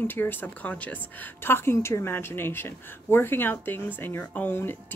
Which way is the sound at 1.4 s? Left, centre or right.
Left.